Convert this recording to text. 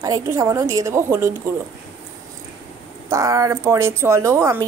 আর একটু সামান্য দিয়ে দেবো হলুদ গুঁড়ো। তারপরে চলো আমি।